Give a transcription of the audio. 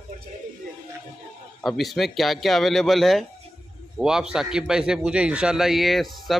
अब इसमें क्या क्या अवेलेबल है वो आप साकिब भाई से पूछे, इंशाल्लाह ये सब।